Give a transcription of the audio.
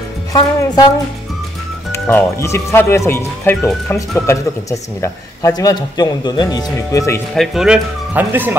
항상 24도에서 28도, 30도까지도 괜찮습니다. 하지만 적정 온도는 26도에서 28도를 반드시.